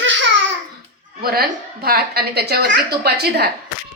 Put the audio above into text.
वरण भात आणि त्याच्यावरती तुपाची धार.